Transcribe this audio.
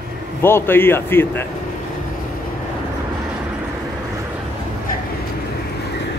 Volta aí a fita.